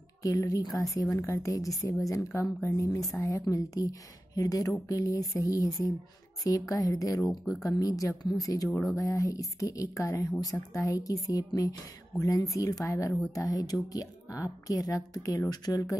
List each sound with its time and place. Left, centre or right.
0.2 s a woman's voice: left